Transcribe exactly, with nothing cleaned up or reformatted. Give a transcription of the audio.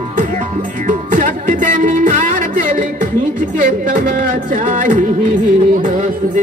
चट देनी मार देली खींच के तमाचा, ही ही ही हंस दे।